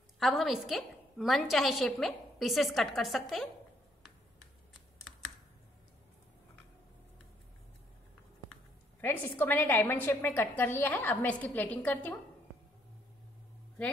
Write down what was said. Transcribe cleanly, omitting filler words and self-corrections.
अब हम इसके मन चाहे शेप में पीसेस कट कर सकते हैं। फ्रेंड्स, इसको मैंने डायमंड शेप में कट कर लिया है। अब मैं इसकी प्लेटिंग करती हूँ।